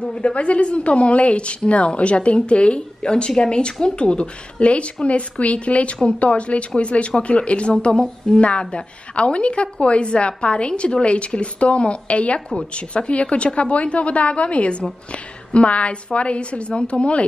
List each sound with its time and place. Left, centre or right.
0.0 s a woman's voice: left